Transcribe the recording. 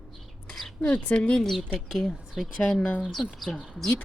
Ну, це лілії такі, звичайно, ну, дітки.